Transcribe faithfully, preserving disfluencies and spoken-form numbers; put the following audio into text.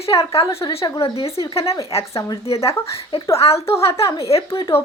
আর কালো সরিষা গুঁড়ো দিয়েছি এখানে আমি এক চামচ দিয়ে। দেখো একটু আলতো হাতে আমি এপিট।